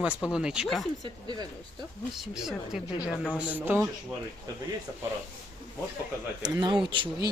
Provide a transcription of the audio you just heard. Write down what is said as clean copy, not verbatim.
У вас полуничка? 80 і 90. 80 і 90. Научиш варити? В тебе є апарат? Можеш показати, як? Научу.